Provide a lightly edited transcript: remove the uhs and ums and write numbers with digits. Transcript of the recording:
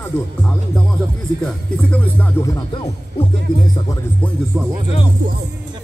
Além da loja física, que fica no estádio Renatão, o Campinense agora dispõe de sua loja virtual.